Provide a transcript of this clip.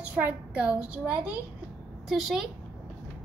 Try goes ready to see.